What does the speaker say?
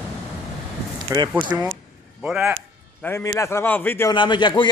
Ρε πούστη μου, μπορεί να μην μιλάς, τραβάω βίντεο να με και ακούγεται.